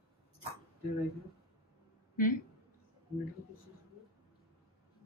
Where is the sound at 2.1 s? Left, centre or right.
Centre.